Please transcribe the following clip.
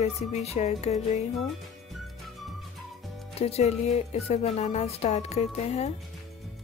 Recipe share कर रही हूँ। तो चलिए इसे बनाना स्टार्ट करते हैं।